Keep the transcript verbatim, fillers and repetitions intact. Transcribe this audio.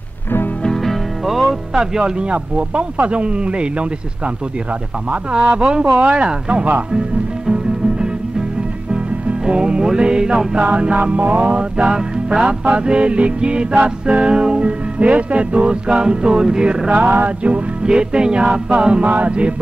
Outra violinha boa. Vamos fazer um leilão desses cantores de rádio afamado? Ah, vambora. Então vá. Como o leilão tá na moda pra fazer liquidação, esse é dos cantores de rádio que tem a fama de